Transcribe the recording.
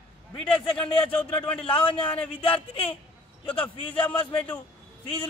BTech second year చదువుతున్నటువంటి లావణ్య అనే విద్యార్థిని యొక్క fee reimbursement fee.